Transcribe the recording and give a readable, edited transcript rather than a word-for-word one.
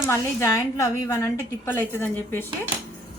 మళ్ళీ జాయింట్లు అవి ఇవని అంటే తిప్పలు అవుతుంది అని చెప్పేసి.